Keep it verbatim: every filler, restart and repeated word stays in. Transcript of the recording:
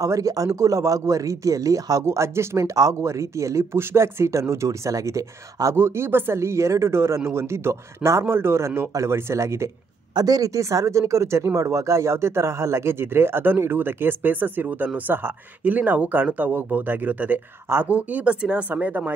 ಅವರಿಗೆ ಅನುಕೂಲವಾಗುವ ರೀತಿಯಲ್ಲಿ ಹಾಗೂ ಅಡ್ಜಸ್ಟ್ಮೆಂಟ್ ಆಗುವ ರೀತಿಯಲ್ಲಿ ಪುಷ್ ಬ್ಯಾಕ್ ಸೀಟನ್ನು ಜೋಡಿಸಲಾಗಿದೆ. ಹಾಗೂ ಈ ಬಸ್ಸಲ್ಲಿ ಎರಡು ಡೋರನ್ನು ಹೊಂದಿದ್ದು ನಾರ್ಮಲ್ ಡೋರನ್ನು ಅಳವಡಿಸಲಾಗಿದೆ. ಅದೇ ರೀತಿ ಸಾರ್ವಜನಿಕರು ಜರ್ನಿ ಮಾಡುವಾಗ ಯಾವುದೇ ತರಹ ಲಗೇಜ್ ಇದ್ದರೆ ಅದನ್ನು ಇಡುವುದಕ್ಕೆ ಸ್ಪೇಸಸ್ ಇರುವುದನ್ನು ಸಹ ಇಲ್ಲಿ ನಾವು ಕಾಣುತ್ತಾ ಹೋಗಬಹುದಾಗಿರುತ್ತದೆ. ಹಾಗೂ ಈ ಬಸ್ಸಿನ ಸಮಯದ.